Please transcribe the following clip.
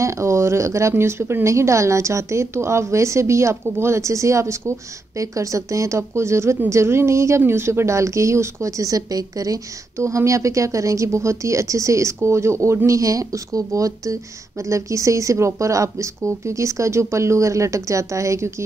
और अगर आप न्यूज़पेपर नहीं डालना चाहते तो आप वैसे भी आपको बहुत अच्छे से आप इसको पैक कर सकते हैं। तो आपको ज़रूरी नहीं है कि आप न्यूज़पेपर डाल के ही उसको अच्छे से पैक करें। तो हम यहाँ पे क्या कर रहे हैं कि बहुत ही अच्छे से इसको जो ओढ़नी है उसको बहुत मतलब कि सही से प्रॉपर आप इसको, क्योंकि इसका जो पल्लू वगैरह लटक जाता है, क्योंकि।